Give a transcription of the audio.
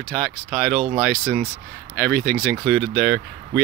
Tax, title, license, everything's included there. We